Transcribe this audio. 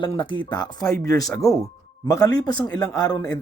Lang nakita 5 years ago. Makalipas ang ilang araw na.